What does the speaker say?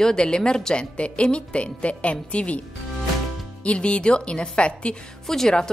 Dell'emergente emittente MTV. Il video, in effetti, fu girato.